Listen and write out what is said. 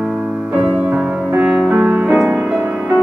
(no speech)